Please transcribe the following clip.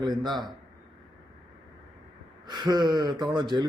ತಗೊಂಡೋಗಿ ಜೈಲಿಗೆ.